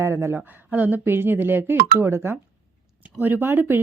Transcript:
ഉണ്ടായിരുന്നല്ലോ, അതൊന്ന് പിഴിഞ്ഞിതിലേക്ക് ഇട്ട് കൊടുക്കാം. ഒരുപാട്.